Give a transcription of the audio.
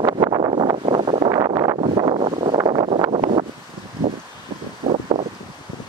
(no speech)